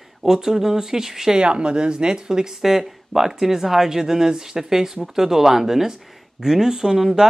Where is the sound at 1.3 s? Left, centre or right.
Right.